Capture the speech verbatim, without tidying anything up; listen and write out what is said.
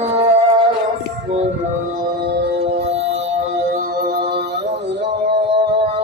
على الصلاة.